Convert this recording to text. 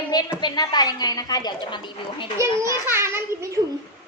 เพชรมันเป็นหน้าตายังไงนะคะ เดี๋ยวจะมารีวิวให้ดู อย่างนี้ค่ะมันหยิบไปถุง